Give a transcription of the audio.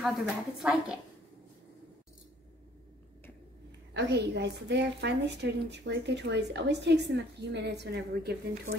How the rabbits like it. Okay, you guys, so they are finally starting to play with their toys. It always takes them a few minutes whenever we give them toys.